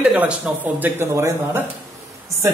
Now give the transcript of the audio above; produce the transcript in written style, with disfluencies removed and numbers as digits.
Collection of object എന്ന് പറയുന്നതാണ്.